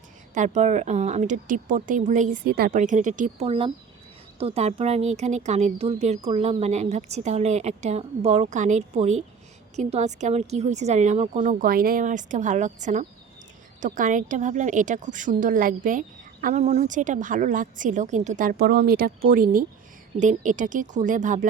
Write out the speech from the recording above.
তারপর আমি তো টিপ পরতেই ভুলে গেছি, তারপর এখানে একটা টিপ পরলাম। তো তারপর আমি এখানে কানের দুল বের করলাম, মানে আমি ভাবছি তাহলে একটা বড় কানের পরি, কিন্তু আজকে আমার কি হয়েছে জানি না, আমার কোনো গয়নাই আমার আজকে ভালো লাগছে না। তো কানেরটা ভাবলাম এটা খুব সুন্দর লাগবে, আমার মনে হচ্ছে এটা ভালো লাগছিল, কিন্তু তারপরও আমি এটা পরিনি। দেন এটাকে খুলে ভাবলাম।